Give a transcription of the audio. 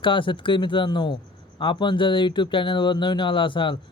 नमस्कार शेतकरी मित्रांनो, आपण जर यूट्यूब चॅनलवर नवीन आला असाल.